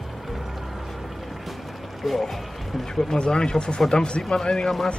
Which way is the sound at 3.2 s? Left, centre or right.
Centre.